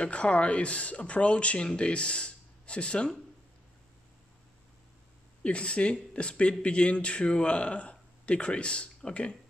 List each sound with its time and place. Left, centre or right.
0.0 s speech: left
5.4 s speech: left